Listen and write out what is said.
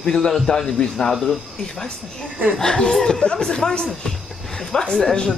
ווי קען לערנען תניא ביזן הדרן? איך ווייס נישט. באמת איך ווייס נישט. איך ווייס נישט.